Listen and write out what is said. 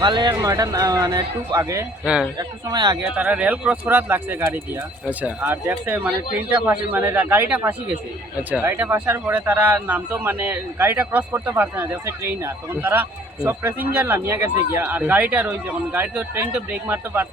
সকালে 9টা মানে একটু আগে, একটু সময় আগে তারা রেল ক্রস করাত লাগছে গাড়ি দিয়া। আর দেখছে মানে ট্রেনটা ফাঁসি, মানে গাড়িটা ফাঁসি গেছে। গাড়িটা ফাঁসার পরে তারা নামতো, মানে গাড়িটা ক্রস করতে পারছে না, দেখছে ট্রেন, আর তখন তারা সব প্যাসেঞ্জার নামিয়ে গেছে গিয়া, আর গাড়িটা রয়েছে। এখন গাড়ি তো ট্রেন তো ব্রেক মারতে পারছে।